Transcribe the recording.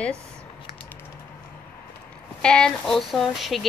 And also she